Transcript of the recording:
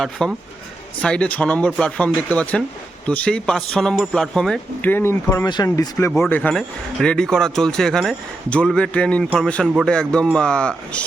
Platform সাইডে 6 নম্বর platform দেখতে পাচ্ছেন। তো সেই 5-6 নম্বর প্ল্যাটফর্মে train information display board এখানে রেডি করা চলছে। এখানে জ্বলবে ট্রেন ইনফরমেশন বোর্ডে একদম।